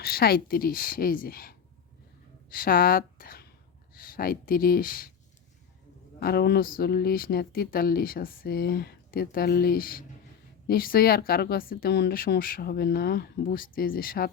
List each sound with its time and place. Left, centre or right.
0.0 s a woman's voice: left
6.1 s speech: left